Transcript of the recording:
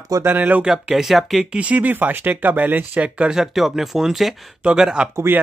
आपको बताने लगा कि आप कैसे आपके किसी भी फास्टैग का बैलेंस चेक कर सकते हो अपने फ़ोन से। तो अगर आपको भी।